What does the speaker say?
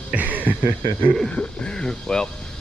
Well,